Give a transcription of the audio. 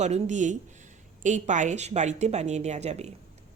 দিয়েই এই পায়েস বাড়িতে বানিয়ে নেওয়া যাবে।